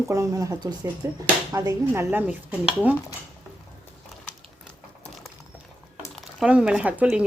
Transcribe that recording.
குழம்பு மிளகாத்தூள் சேர்த்து அதையும் நல்லா மிக்ஸ் பண்ணிக்குவோம். குழம்பு மிளகாத்தூள் இங்கே.